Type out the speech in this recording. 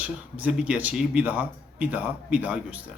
Bize bir gerçeği bir daha, bir daha, bir daha gösterdi.